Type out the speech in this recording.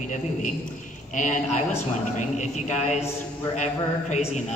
WWE, and I was wondering if you guys were ever crazy enough.